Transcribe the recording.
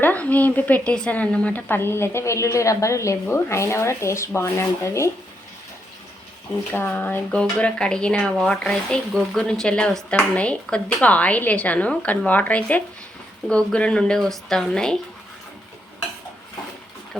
కూడా వేంపి పెట్టేశాను అన్నమాట. పల్లీలు అయితే వెల్లుల్లి రబ్బలు లేవు, అయినా కూడా టేస్ట్ బాగానే ఉంటుంది. ఇంకా గోంగూర కడిగిన వాటర్ అయితే గోంగూర నుంచి వెళ్ళే వస్తూ ఉన్నాయి. కొద్దిగా ఆయిల్ వేసాను, కానీ వాటర్ అయితే గోంగూర నుండే వస్తూ ఉన్నాయి. ఇంకా.